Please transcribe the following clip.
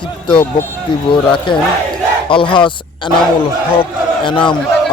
সংক্ষিপ্ত বক্তব্য রাখেন আলহাজ এনামুল হক এনাম।